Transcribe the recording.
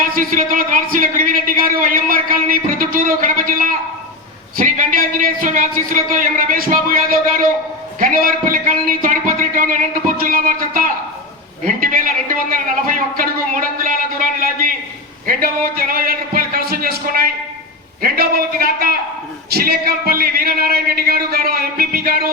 ఆశీస్సులతో ద్వారశీల గురివిరెడ్డి గారు, YMR colony, Proddatur, Kadapa జిల్లా. శ్రీ గండి ఆంజనేయ స్వామి ఆశీస్సులతో ఎం రమేష్ బాబు యాదవ్ గారు, గన్నవారిపల్లి కాలనీ, తాడిపత్రి టౌన్, అనంతపూర్ జిల్లా వారి జత 2241 అడుగు 3 అంగుళాల దూరాన్ని లాగి రెండవ బహుమతి 80,000 రూపాయలు కైవసం చేసుకున్నాయి. రెండవ బహుమతి దాత చిలేకంపల్లి వీరనారాయణ రెడ్డి గారు, గౌరవ ఎంపీపీ గారు.